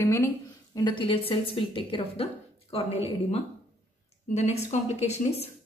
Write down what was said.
Remaining endothelial cells will take care of the corneal edema. The next complication is